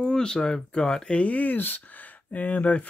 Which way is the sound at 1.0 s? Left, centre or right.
Left.